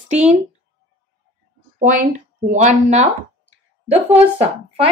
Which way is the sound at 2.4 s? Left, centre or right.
Right.